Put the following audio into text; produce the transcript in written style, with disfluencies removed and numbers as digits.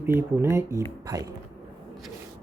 12분의 2파이.